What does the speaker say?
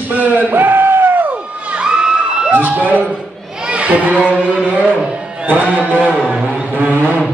Man. Is this better? Can you all hear now?